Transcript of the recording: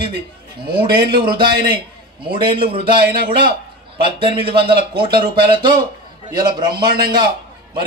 3 ఏళ్ళు వృధా అయినాయి. 3 ఏళ్ళు వృధా అయినా కూడా 1800 కోట్ల రూపాయలతో ఇలా బ్రహ్మాండంగా మరి.